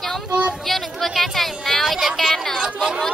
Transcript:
ខ្ញុំយើងនឹងធ្វើការចែកអំណោយទៅកាន់បងប្អូន។